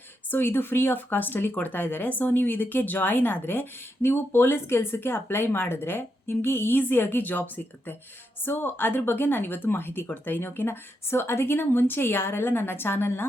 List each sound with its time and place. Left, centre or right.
0.3 s speech: left